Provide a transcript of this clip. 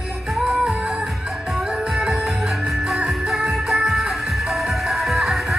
ぼんやり考えた。これから。